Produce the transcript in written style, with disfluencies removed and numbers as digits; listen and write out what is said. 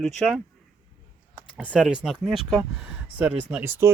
Ключа, сервісна книжка, сервісна історія.